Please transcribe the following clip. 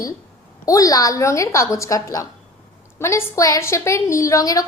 ও লাল রঙের কাগজ কাটলাম, মানে স্কোয়ার শেপের নীল রঙেরও।